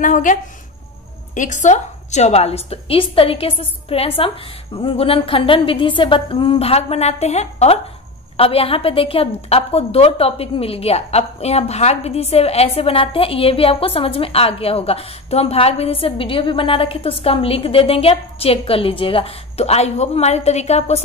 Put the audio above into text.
हो गया 144। तो इस तरीके से फ्रेंड्स हम गुणन खंडन विधि से भाग बनाते हैं। और अब यहाँ पे देखिए, अब आपको दो टॉपिक मिल गया। अब यहाँ भाग विधि से ऐसे बनाते हैं, ये भी आपको समझ में आ गया होगा। तो हम भाग विधि से वीडियो भी बना रखे तो उसका हम लिंक दे देंगे, आप चेक कर लीजिएगा। तो I hope हमारे तरीका आपको।